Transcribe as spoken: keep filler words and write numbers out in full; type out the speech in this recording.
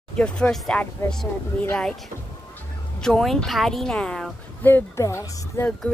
Your first advertisement be like, join Patty now, the best, the greatest.